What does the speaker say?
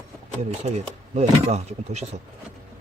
얘를 이 사이에 넣어야 되니까 조금 덜 씻어.